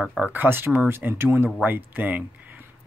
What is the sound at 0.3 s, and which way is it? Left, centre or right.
Speech, right.